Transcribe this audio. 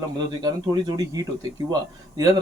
मदत होते, कारण थोडी जोडी हीट होते किंवा निदान.